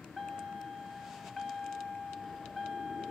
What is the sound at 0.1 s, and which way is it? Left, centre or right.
Beep, centre.